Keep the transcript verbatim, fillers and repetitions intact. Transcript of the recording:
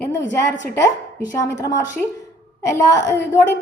എന്ന് വിചാരിച്ചിട്ട് വിശ്വാമിത്ര മഹർഷി എല്ലാ ഇതോടെയും.